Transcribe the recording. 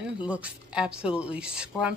Looks absolutely scrumptious.